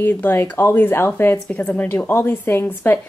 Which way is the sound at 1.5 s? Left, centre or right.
Left.